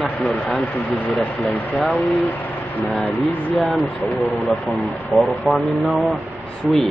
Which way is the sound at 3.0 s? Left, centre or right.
Left.